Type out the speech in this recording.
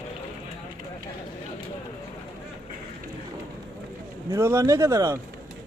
Mirolar ne kadar abi?